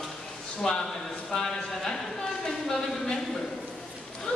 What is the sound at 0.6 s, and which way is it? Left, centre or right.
Speech, centre.